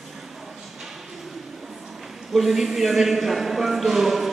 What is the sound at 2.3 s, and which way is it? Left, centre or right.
A man's voice, centre.